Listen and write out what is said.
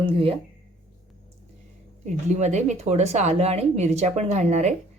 घेऊया. इडलीमध्ये मी थोडंसं आलं आणि मिरच्या पण घालणार आहे.